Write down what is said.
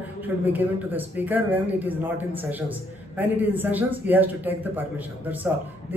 Should be given to the speaker when it is not in sessions. When it is in sessions, he has to take the permission. That's all.